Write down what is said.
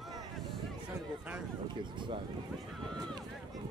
Excitable parent. That kid's excited.